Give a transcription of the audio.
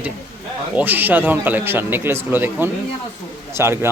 অসাধারণ কালেকশন। নেকলেসগুলো দেখুন, 4 গ্রাম।